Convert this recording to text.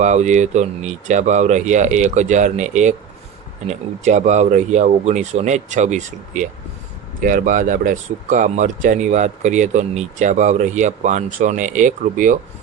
ભાવ જોઈએ તો નીચા ભાવ રહ્યા 1001 અને ઊંચા ભાવ રહ્યા 1926 રૂપિયા. ત્યારબાદ આપણે સૂકા મરચાંની વાત કરીએ તો નીચા ભાવ રહ્યા 501 રૂપિયો.